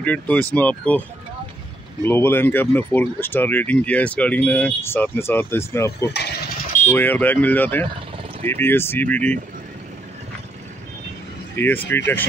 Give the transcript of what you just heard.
तो इसमें आपको ग्लोबल एनकैप में 4 स्टार रेटिंग किया है इस गाड़ी ने। साथ में साथ इसमें आपको 2 एयर बैग मिल जाते हैं, ABS, CBD, ESP, traction.